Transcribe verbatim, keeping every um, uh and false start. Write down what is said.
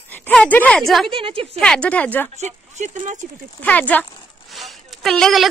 ठहर जा, ठहर जा, ठहर जा, ठहर जा, ठहर जा। कल्ले कल्ले।